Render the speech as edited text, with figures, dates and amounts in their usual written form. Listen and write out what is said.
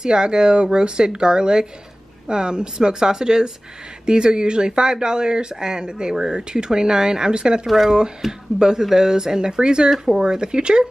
Asiago roasted garlic smoked sausages. These are usually $5 and they were $2.29. I'm just gonna throw both of those in the freezer for the future.